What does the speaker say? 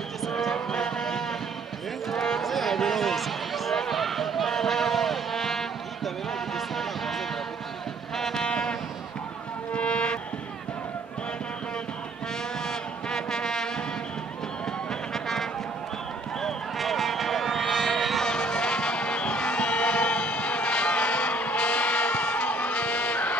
Aho yabera hose kabisa. Yitabira Bugesera ntabwo bazemera ko.